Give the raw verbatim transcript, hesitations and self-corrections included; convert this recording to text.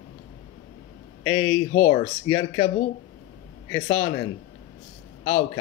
A horse، يركب حصانا أو.